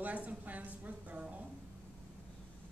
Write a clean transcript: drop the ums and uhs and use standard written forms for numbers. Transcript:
Lesson plans were thorough.